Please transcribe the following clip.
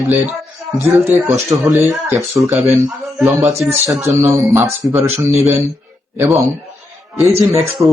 Tablet, গিলতে কষ্ট হলে ক্যাপসুল খাবেন, লম্বা চিকিৎসার জন্য মাপস প্রিপারেশন নেবেন। এবং এই যে ম্যাক্স প্রো।